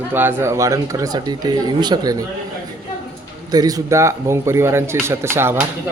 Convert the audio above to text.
परंतु आज वाढण करण्यासाठी ते येऊ शकले नाही, तरीसुद्धा भोंग परिवारांचे शतशः आभार.